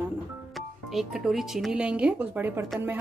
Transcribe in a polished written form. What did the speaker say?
एक कटोरी चीनी लेंगे उस बड़े बर्तन में।